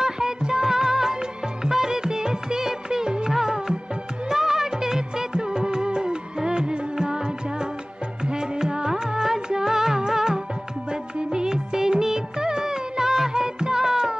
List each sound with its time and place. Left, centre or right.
0.0 s music: right
4.3 s music of bollywood: centre
8.2 s music: right
11.2 s music of bollywood: right
13.3 s music: right